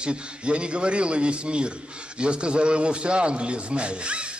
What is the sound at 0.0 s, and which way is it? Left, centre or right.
A man's voice, right.